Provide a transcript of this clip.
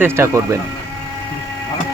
চেষ্টা করবেন।